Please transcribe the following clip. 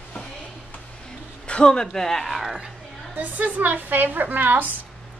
Puma Bear. This is my favorite mouse.